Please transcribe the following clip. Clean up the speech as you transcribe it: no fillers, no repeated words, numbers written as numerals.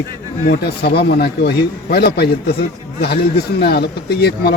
मोठ्या सभा म्हणा किंवा ही व्हायला पाहिजे, तसं झालेलं दिसून नाही आलं. फक्त एक मला.